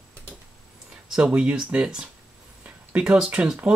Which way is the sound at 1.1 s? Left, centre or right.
Centre.